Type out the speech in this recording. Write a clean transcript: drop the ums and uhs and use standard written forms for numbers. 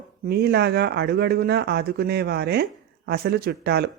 మీలాగా అడుగడుగునా ఆదుకునేవారే అసలు చుట్టాలు.